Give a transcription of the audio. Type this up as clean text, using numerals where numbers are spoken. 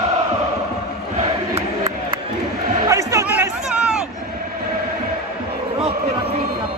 Aristoteles! Troppo la critica.